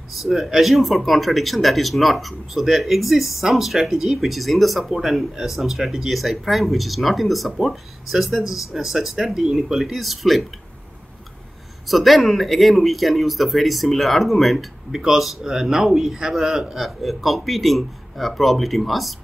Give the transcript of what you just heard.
So assume for contradiction that is not true. So there exists some strategy which is in the support and some strategy SI prime which is not in the support, such that the inequality is flipped. So then again we can use the very similar argument, because now we have a competing probability mass.